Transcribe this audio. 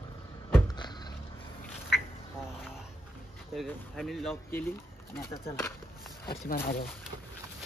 तर finally lock केली आणि आता चला. अशी मार.